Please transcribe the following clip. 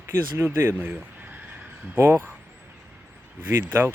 І з людиною. Бог віддав.